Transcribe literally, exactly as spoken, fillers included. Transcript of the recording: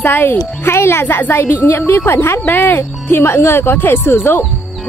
Dày hay là dạ dày bị nhiễm vi khuẩn hát bê thì mọi người có thể sử dụng.